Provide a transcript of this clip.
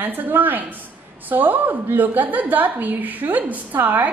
Lines. So, look at the dot. We should start.